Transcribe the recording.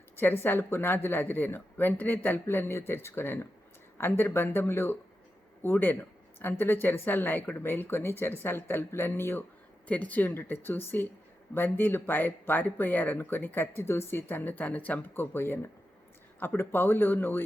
చెరసాల పునాదులు అదిరేను. వెంటనే తలుపులన్నీ తెరుచుకొనెను. అందరి బంధములు ఊడెను. అంతలో చెరసాల నాయకుడు మేల్కొని చెరసాల తలుపులన్నీ తెరిచి ఉండుట చూసి బందీలు పారిపోయారనుకొని కత్తి దూసి తన్ను తాను చంపుకోబోయాను. అప్పుడు పౌలు, నువ్వు